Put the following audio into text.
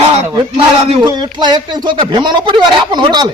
એટલા એક્ટિવ થો, એટલા એક્ટિવ થો કે ભેમાનો પરિવાર આપણ હોટાલે.